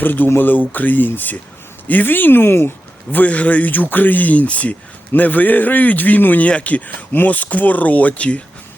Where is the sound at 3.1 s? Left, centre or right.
Left.